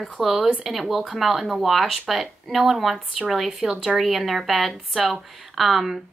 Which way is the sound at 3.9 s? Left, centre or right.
Centre.